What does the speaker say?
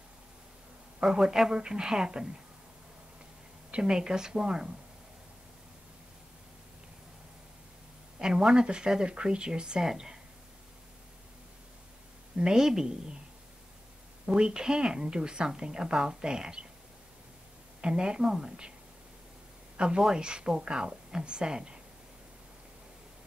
or whatever can happen to make us warm. And one of the feathered creatures said, "Maybe we can do something about that." In that moment, a voice spoke out and said,